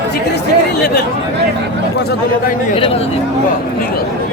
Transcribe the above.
চিকরি চিকরি level. কথা দুটোটাই নিয়ে। এটা কথা দিন। ঠিক আছে।